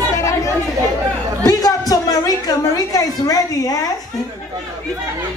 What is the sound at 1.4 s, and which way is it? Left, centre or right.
Music, left.